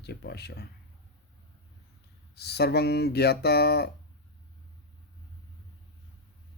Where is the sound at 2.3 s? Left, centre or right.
Left.